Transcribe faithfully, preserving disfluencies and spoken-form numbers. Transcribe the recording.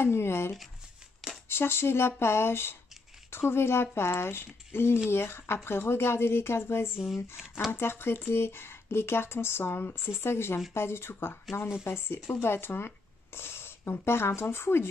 Manuel, chercher la page, trouver la page, lire, après regarder les cartes voisines, interpréter les cartes ensemble. C'est ça que j'aime pas du tout, quoi. Là, on est passé au bâton. Et on perd un temps fou et du